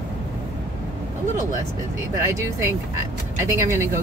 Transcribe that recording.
A little less busy, but I think I'm gonna go